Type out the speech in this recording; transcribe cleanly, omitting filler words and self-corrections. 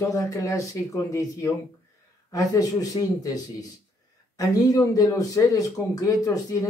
Toda clase y condición hace su síntesis. Allí donde los seres concretos tienen